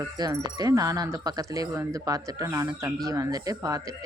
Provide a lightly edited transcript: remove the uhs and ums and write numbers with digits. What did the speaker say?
வந்துட்டு நானும் அந்த பக்கத்துலேயே வந்து பார்த்துட்டோம். நானும் தம்பியும் வந்துட்டு பார்த்துட்டு.